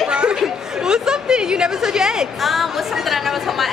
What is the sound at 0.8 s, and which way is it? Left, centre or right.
Speech, centre.